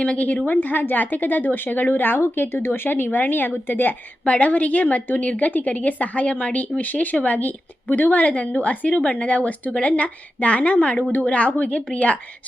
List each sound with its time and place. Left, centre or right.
0.0 s a woman's voice: left
4.3 s a woman's voice: left